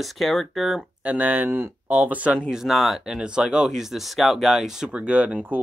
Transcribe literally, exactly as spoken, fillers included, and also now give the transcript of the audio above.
Character, and then all of a sudden he's not, and it's like, oh, he's this scout guy, he's super good and cool.